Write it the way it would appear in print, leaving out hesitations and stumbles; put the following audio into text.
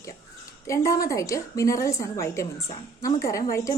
രണ്ടാമതായിട്ട് minerals and vitamins ആണ്. നമുക്കറിയാം.